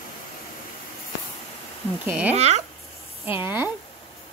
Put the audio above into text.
Okay. Max. And?